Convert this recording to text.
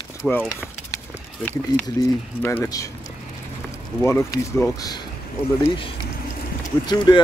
12. They can easily manage one of these dogs on the leash. With two, they